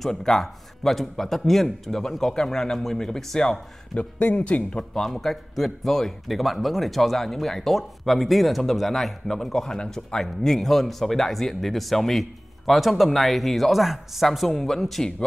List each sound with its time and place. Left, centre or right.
0.0 s a man's voice: centre
3.9 s speech: left
4.9 s a man's voice: centre